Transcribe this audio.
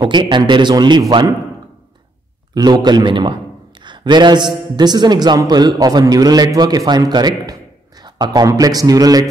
Okay, and there is only one local minima. Whereas this is an example of a neural network, if I am correct, a complex neural network.